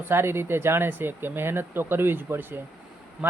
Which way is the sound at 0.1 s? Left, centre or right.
Right.